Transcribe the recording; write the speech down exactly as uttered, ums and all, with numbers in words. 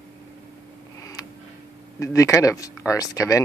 They kind of are scaven.